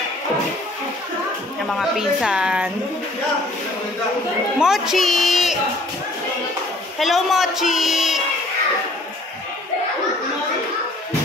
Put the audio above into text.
Yung mga pinsan. Mochi! Hello, Mochi!